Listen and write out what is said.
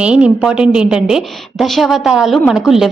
Main important ఏంటంటే దశావతారాలు మనకు లెఫ్ట్.